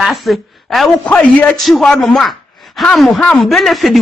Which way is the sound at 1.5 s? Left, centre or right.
Centre.